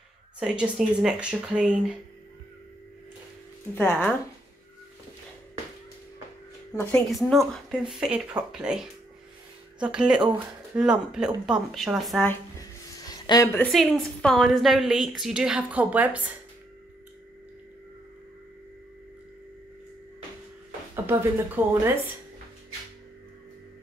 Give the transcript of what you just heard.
So it just needs an extra clean there. And I think it's not been fitted properly. It's like a little lump, little bump, shall I say. But the ceiling's fine, there's no leaks. You do have cobwebs above in the corners.